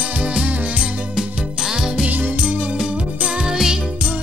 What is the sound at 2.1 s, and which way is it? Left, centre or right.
Music, right.